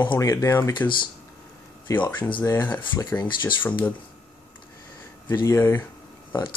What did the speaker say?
Holding it down because a few options there. That flickering's just from the video, but.